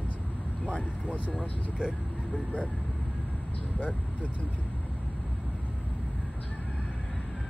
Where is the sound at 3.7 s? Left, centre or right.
Left.